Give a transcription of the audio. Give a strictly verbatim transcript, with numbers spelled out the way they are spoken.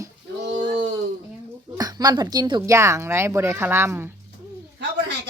โอ้ มันผัดกินทุกอย่างไรบ่ได้คลำ เขาบ่ให้